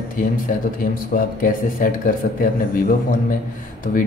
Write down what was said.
Themes है, तो themes को आप कैसे सेट कर सकते हैं अपने वीवो फ़ोन में। तो वीडियो।